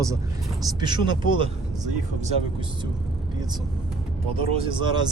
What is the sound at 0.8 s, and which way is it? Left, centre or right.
Speech, centre.